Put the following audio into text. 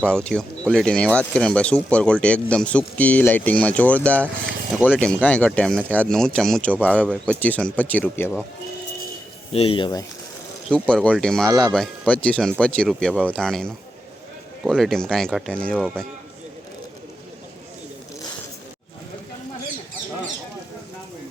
ભાવ થયો. ક્વોલિટીની વાત કરીએ ભાઈ, સુપર ક્વોલિટી, એકદમ સૂકી, લાઇટિંગમાં જોરદાર, ક્વોલિટીમાં કાંઈ ઘટે એમ નથી. આજનો ઊંચામાં ઊંચો ભાવ ભાઈ 2525 રૂપિયા ભાવ. જોઈ લો ભાઈ, સુપર ક્વોલિટીમાં હાલા ભાઈ, 2525 રૂપિયા ભાવ ધાણીનો. ક્વોલિટીમાં કાંઈ ઘટે નહીં. જોવો ભાઈ.